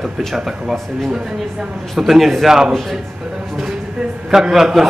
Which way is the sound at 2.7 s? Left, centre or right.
Centre.